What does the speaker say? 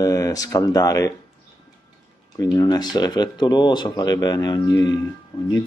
Scaldare, quindi non essere frettoloso, fare bene ogni.